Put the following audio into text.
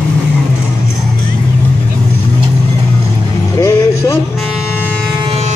Ready, stop.